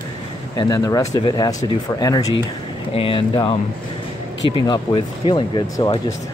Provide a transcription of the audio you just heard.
And then the rest of it has to do for energy and keeping up with feeling good. So I just